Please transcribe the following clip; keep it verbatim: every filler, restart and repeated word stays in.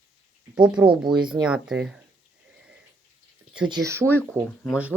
Попробую зняти цю чешуйку, можливо.